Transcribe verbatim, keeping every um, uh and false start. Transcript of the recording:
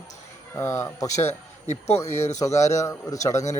ആ, പക്ഷേ ഇപ്പോൾ ഈ ഒരു സ്വകാര്യ ഒരു ചടങ്ങിന്.